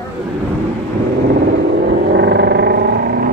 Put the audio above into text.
(no speech)